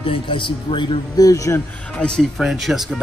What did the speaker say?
Denk. I see Greater Vision. I see Francesca.